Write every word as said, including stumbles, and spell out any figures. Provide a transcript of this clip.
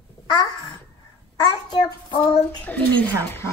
Ah, I You need help, huh?